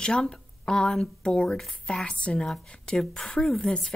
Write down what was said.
Jump on board fast enough to approve this.